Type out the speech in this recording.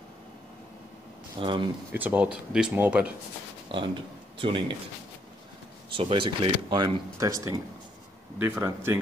It's about this moped and tuning it. So basically I'm testing different things.